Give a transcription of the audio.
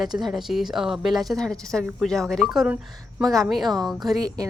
बेलाच्या झाडाची सगळी पूजा वगैरे करून मग आम्ही घरी.